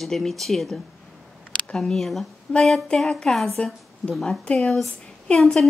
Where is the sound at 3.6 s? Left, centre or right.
Centre.